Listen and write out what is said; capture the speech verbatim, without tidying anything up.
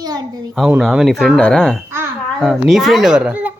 అంటది. అవునా, ఆమె నీ ఫ్రెండారా? నీ ఫ్రెండ్ ఎవర్రా?